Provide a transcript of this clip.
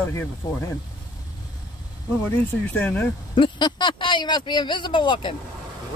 Out here before him. Well, I didn't see you standing there. You must be invisible looking.